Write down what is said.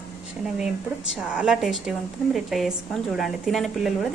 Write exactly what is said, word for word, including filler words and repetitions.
శనగ వేంపుడు చాలా టేస్టీగా ఉంటుంది. మీరు ఇట్లా చేసుకొని చూడండి, తినని పిల్లలు కూడా.